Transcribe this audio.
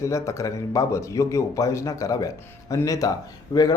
तक्रारींबाबत योग्य उपाययोजना कराव्यात, अन्यथा वेगळा.